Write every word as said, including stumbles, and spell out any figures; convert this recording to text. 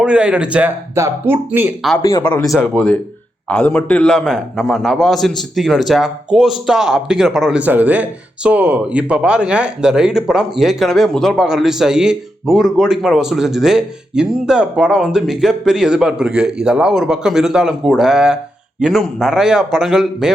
மௌனி ராய் நடித்த த பூட்னி அப்படிங்கிற படம் ரிலீஸ் ஆக போகுது. அது மட்டும் இல்லாமல் நம்ம நவாசின் சித்திக்கு நடித்த கோஸ்டா அப்படிங்கிற படம் ரிலீஸ் ஆகுது. ஸோ இப்போ பாருங்கள், இந்த ரைடு படம் ஏற்கனவே முதல் பாகம் ரிலீஸ் ஆகி நூறு கோடிக்கு மேலே வசூல் செஞ்சுது. இந்த படம் வந்து மிகப்பெரிய எதிர்பார்ப்பு இருக்குது. இதெல்லாம் ஒரு பக்கம் இருந்தாலும் கூட இன்னும் நிறையா படங்கள் மே.